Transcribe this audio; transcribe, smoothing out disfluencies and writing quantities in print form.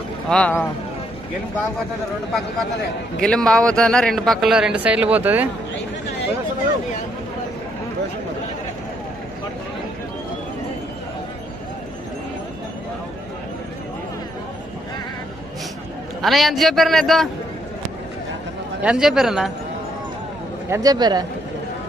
గెలిం బాగా పోతుందన్న, రెండు పక్కల రెండు సైడ్లు పోతుంది. అన్న ఎంత చెప్పారన్న? ఎంత చెప్పారన్నా? ఎంత చెప్పారా?